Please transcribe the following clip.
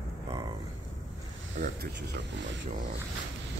I got pictures up of my joint.